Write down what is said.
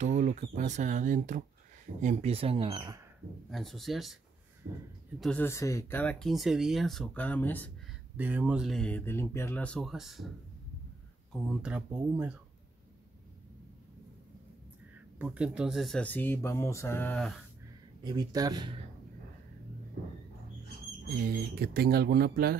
todo lo que pasa adentro empiezan a ensuciarse. Entonces cada 15 días o cada mes debemos de limpiar las hojas con un trapo húmedo, porque entonces así vamos a evitar que tenga alguna plaga.